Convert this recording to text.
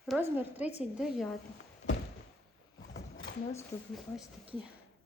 Розмір 39. Наступні ось такі.